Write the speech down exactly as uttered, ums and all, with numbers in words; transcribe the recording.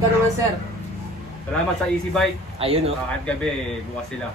Ikaw naman, sir. Salamat sa Easy Bike. Ayun, oh. Ah, kahit gabi, bukas sila.